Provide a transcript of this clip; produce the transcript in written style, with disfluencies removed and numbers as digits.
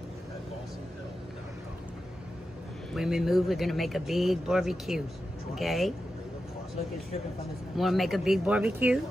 When we move, we're going to make a big barbecue, okay? Want to make a big barbecue?